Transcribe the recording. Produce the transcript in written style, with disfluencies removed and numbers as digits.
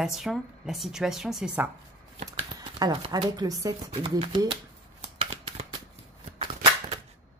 La situation, c'est ça. Alors, avec le 7 d'épée,